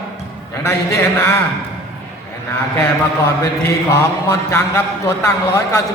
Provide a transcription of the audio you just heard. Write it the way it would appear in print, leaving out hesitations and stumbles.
ยังได้อยู่ที่แอนนา แอนนาแก้มาก่อนเป็นทีของม่อนจังครับตัวตั้ง